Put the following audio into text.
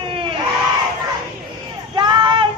जय.